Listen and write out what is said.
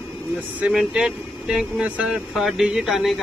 Cemented tank में sir थोड़ा digit आने का।